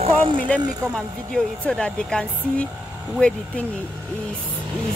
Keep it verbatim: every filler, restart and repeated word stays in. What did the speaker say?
Call me, let me come and video it so that they can see where the thing is is.